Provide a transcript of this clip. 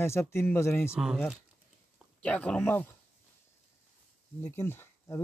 सब 3 बज रहे हैं इस समय यार, क्या करूँ मैं अब। लेकिन अभी।